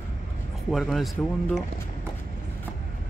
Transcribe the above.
A jugar con el segundo.